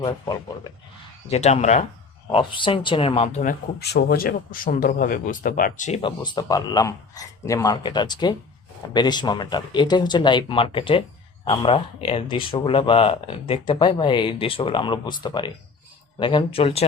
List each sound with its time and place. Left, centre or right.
1.3 s speech: left